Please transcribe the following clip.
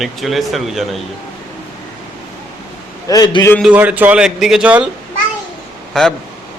অনেক চলে এসছে আর উজান এই যে। এই দুজন দু ঘরে চল, একদিকে চল। হ্যাঁ।